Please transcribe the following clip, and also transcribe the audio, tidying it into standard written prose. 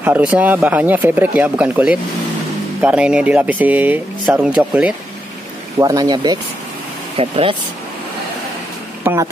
Harusnya bahannya fabric ya, bukan kulit. Karena ini dilapisi sarung jok kulit, warnanya beige, headrest.